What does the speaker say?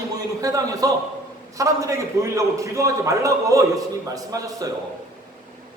모이는 회당에서 사람들에게 보이려고 기도하지 말라고 예수님 말씀하셨어요.